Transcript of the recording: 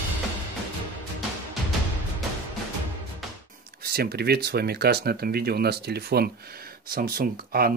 Всем привет, с вами Кас. На этом видео у нас телефон Samsung.